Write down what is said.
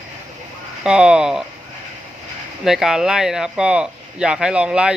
ก็ ในการไล่นะครับ ก็อยากให้ลองไล่